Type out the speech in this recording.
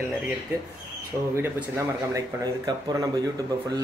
நிறைய இருக்குது. So video பிடிச்சிருந்தா மறக்காம லைக் பண்ணுங்க. இதுக்கப்புறம் நம்ம யூடியூப்பை ஃபுல்லாக.